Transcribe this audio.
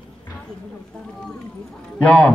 Ja.